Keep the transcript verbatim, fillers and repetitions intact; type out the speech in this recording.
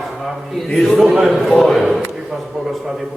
Z nami. I z duchem Twoim. Niech Was błogosławi.